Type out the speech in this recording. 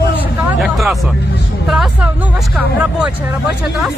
Шикарно. Як траса? Траса, ну, важка, робоча траса.